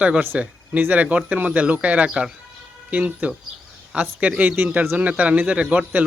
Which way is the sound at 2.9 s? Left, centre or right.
Right.